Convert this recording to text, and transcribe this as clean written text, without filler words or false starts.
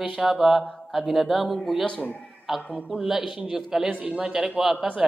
Shaabaa ka binadaamuun guyya sun akkum qullaa ishin jirtu kalees ilmaan careqoo akkas.